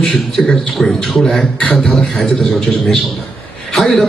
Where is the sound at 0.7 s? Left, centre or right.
Centre.